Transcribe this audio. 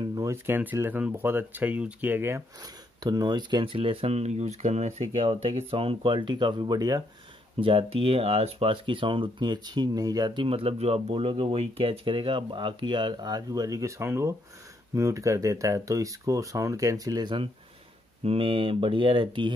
Noise cancellation बहुत अच्छा use किया गया। तो noise cancellation use करने से क्या होता है कि साउंड क्वालिटी काफ़ी बढ़िया जाती है, आसपास की साउंड उतनी अच्छी नहीं जाती, मतलब जो आप बोलोगे वही कैच करेगा, बाकी आजू बाजू के साउंड वो म्यूट कर देता है। तो इसको साउंड कैंसिलेशन में बढ़िया रहती है।